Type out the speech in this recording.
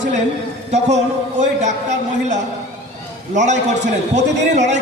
ছিলেন, তখন ওই ডাক্তার মহিলা লড়াই করছিলেন, প্রতিদিনই লড়াই।